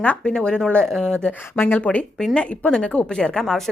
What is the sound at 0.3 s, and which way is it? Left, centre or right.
Speech, left.